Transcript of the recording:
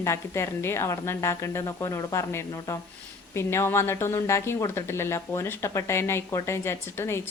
ഉണ്ടാക്കി തരണ്ട്, അവിടെ നിന്ന് ഉണ്ടാക്കുന്നുണ്ട് എന്നൊക്കെ ഓനോട് പറഞ്ഞിരുന്നു കേട്ടോ. പിന്നെ ഓൻ വന്നിട്ടൊന്നും ഉണ്ടാക്കിയും കൊടുത്തിട്ടില്ലല്ലോ. അപ്പോൾ ഓന് ഇഷ്ടപ്പെട്ട തന്നെ ആയിക്കോട്ടെ വിചാരിച്ചിട്ട്.